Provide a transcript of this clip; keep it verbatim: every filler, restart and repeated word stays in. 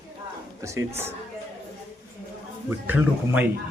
तसेच विठ्ठल रुक्माई.